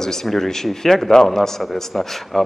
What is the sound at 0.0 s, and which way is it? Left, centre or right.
Speech, centre.